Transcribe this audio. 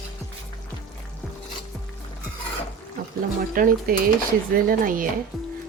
आपलं मटण इथे शिजलेलं नाही आहे.